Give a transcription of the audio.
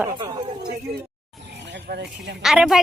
আরে ভাই।